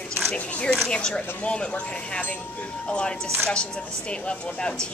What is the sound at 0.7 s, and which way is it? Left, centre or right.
Speech, centre.